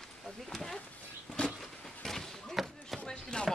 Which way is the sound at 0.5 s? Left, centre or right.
Centre.